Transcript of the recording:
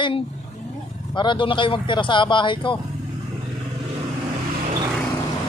Para doon na kayo magtira sa bahay ko.